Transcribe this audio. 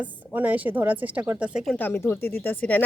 অনায়াসে ধরার চেষ্টা করতেছে, কিন্তু আমি ধরতে দিতেছি না।